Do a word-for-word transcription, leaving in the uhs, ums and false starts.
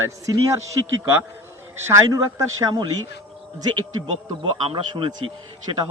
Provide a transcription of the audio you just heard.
Senior শিক্ষিকা শাইনুর আক্তার শ্যামলী যে একটি বক্তব্য আমরা শুনেছি সেটা।